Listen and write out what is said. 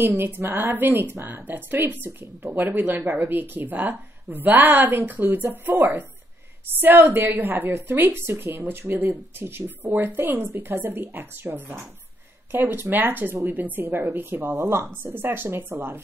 Nitma'a v'nitma'a. That's three psukim. But what did we learn about Rabbi Akiva? Vav includes a fourth. So there you have your three psukim, which really teach you four things because of the extra vav. Okay, which matches what we've been seeing about Rabbi Akiva all along. So this actually makes a lot of